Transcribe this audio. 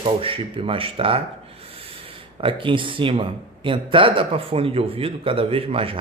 O chip mais tarde. Aqui em cima, entrada para fone de ouvido, cada vez mais